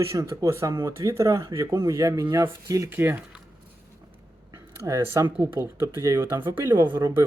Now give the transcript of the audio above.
Точно такого самого твіттера, в якому я міняв тільки сам купол. Тобто я його там випилював, робив.